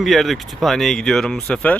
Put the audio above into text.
Bir yerde kütüphaneye gidiyorum bu sefer.